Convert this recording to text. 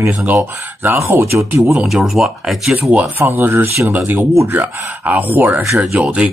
率升高。然后就第五种就是说，哎，接触过放射性的这个物质啊，或者是有这。